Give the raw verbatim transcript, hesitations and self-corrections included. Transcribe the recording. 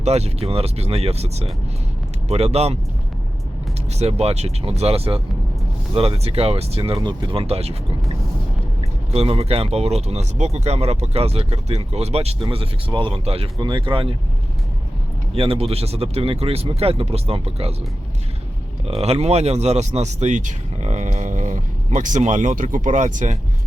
Вантажівки, вона розпізнає все це по рядам, все бачить. От зараз я заради цікавості нирну під вантажівку. Коли ми вмикаємо поворот, у нас збоку камера показує картинку. Ось бачите, ми зафіксували вантажівку на екрані. Я не буду зараз адаптивний круїз вмикати, але просто вам показую. Е, Гальмування зараз у нас стоїть е, максимальна от рекуперація.